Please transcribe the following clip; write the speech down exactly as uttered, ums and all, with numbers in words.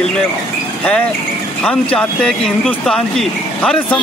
में है। हम चाहते हैं कि हिंदुस्तान की हर।